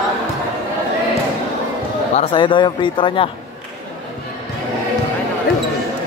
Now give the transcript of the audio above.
Para sa'yo daw yung free throw niya.